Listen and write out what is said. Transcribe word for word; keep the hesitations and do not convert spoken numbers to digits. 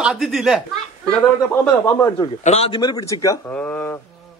അതിഥി അല്ലേ? പിന്നെ അതേപോലത്തെ പാമ്പ് പാമ്പ് കാണിച്ചു നോക്കി. എടാ ആദ്യമേ പിടിച്ചിക്ക.